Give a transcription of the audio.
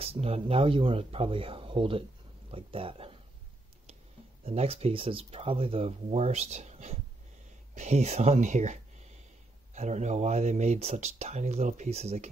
Now you want to probably hold it like that. The next piece is probably the worst piece on here. I don't know why they made such tiny little pieces. It can